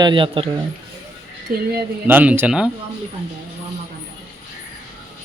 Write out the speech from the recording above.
తయారు చేస్తారు? తెలియదు. దాని నుంచేనా? వామ్లీఫ్ అంటారు, వామాకు అంటారు.